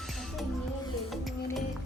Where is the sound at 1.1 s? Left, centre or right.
Centre.